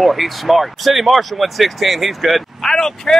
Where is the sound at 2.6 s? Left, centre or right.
Left.